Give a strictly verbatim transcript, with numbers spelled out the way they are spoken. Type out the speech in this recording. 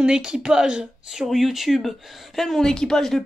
Équipage sur YouTube. Faites mon équipage de.